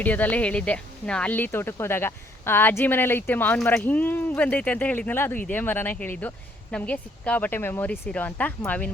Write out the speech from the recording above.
ವಿಡಿಯೋದಲ್ಲೇ ಹೇಳಿದ್ದೆ, ಅಲ್ಲಿ ತೋಟಕ್ಕೆ ಹೋದಾಗ ಅಜ್ಜಿ ಮನೇಲಿ ಐತೆ ಮಾವಿನ ಮರ ಹಿಂಗೆ ಬಂದೈತೆ ಅಂತ ಹೇಳಿದ್ನಲ್ಲ, ಅದು ಇದೇ ಮರನೇ ಹೇಳಿದ್ದು. ನಮಗೆ ಸಿಕ್ಕಾಬಟ್ಟೆ ಮೆಮೊರೀಸ್ ಇರೋ ಅಂತ ಮಾವಿನ.